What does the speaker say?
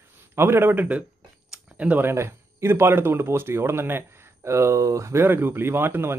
അവരിടപെട്ടിട്ട് എന്താ പറയണ്ടേ, ഇത് പലയിടത്ത് കൊണ്ട് പോസ്റ്റ് ചെയ്യും. ഉടൻ തന്നെ വേറെ ഗ്രൂപ്പിൽ ഈ വാറ്റെന്ന്.